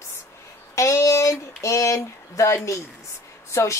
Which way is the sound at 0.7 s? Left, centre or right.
Left.